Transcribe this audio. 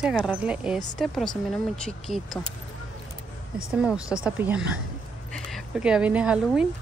Agarrarle este, pero se mira muy chiquito. Este me gustó, esta pijama. Porque ya viene Halloween.